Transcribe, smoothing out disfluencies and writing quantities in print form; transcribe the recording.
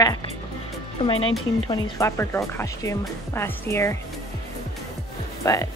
Back for my 1920s flapper girl costume last year, but